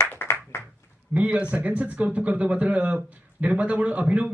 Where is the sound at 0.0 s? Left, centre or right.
Left.